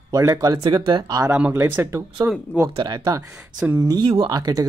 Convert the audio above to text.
ಒಳ್ಳೆ ಕಾಲೇಜ್ ಸಿಗುತ್ತೆ, ಆರಾಮಾಗಿ life set, so ಹೋಗ್ತಾರೆ, ಆಯಿತಾ? ಸೊ ನೀವು ಆ ಕೆಟಗರಿ.